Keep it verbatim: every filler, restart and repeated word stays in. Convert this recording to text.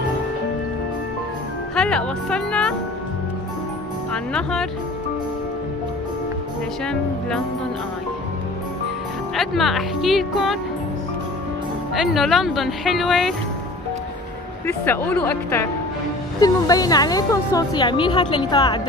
هلا وصلنا على النهر لجنب لندن آي. قد ما احكي لكم انه لندن حلوة لسه قولوا أكثر. مثل ما مبين عليكم صوتي عم يلهت لاني طالعه.